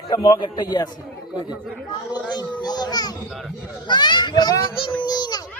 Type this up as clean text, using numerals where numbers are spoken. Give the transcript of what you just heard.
একটা মগ, একটা ইয়ে আছে।